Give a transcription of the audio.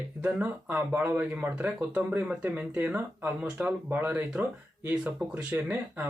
ಇದನ್ನು ಬಹಳವಾಗಿ ಮಾಡ್ತಾರೆ. ಕೊತ್ತಂಬರಿ ಮತ್ತೆ ಮೆಂತೆಯನ್ನು ಆಲ್ಮೋಸ್ಟ್ ಆಲ್ ಬಹಳ ರೈತರು ಈ ಸೊಪ್ಪು ಕೃಷಿಯನ್ನೇ.